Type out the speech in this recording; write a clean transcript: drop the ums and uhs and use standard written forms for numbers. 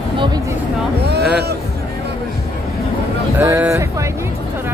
No widzisz, no. I co, dzisiaj kolejny czy wczoraj?